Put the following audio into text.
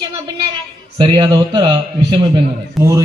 ಸರಿಯಾದ ಉತ್ತರ ವಿಷಮ ಭಿನ್ನರಾಶಿ. ಮೂರು.